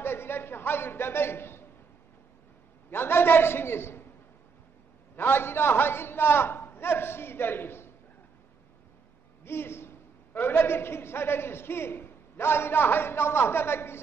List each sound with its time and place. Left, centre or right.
0.0 s a sound: left
2.9 s a man's voice: left
5.1 s a man's voice: left
9.4 s a man's voice: left